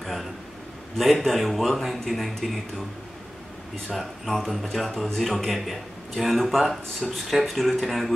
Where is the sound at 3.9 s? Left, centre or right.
Centre.